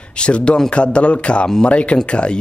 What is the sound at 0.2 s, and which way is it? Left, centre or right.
Speech, left.